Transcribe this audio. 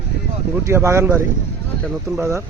গুটিয়া বাগান বাড়ি, এটা নতুন বাজার।